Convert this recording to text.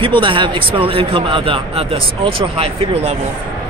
People that have expendable income at this ultra high figure level.